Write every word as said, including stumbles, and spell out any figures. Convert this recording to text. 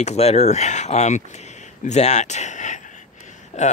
Letter um, that uh,